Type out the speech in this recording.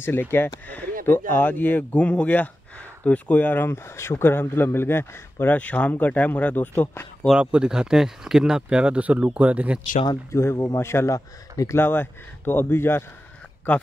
से लेके आए, तो आज ये गुम हो गया। तो इसको यार हम शुक्र अल्हम्दुलिल्लाह मिल गए। पर आज शाम का टाइम हो रहा है दोस्तों, और आपको दिखाते हैं कितना प्यारा दोस्तों लुक हो रहा है। देखें चांद जो है वो माशाल्लाह निकला हुआ है। तो अभी यार काफ़ी।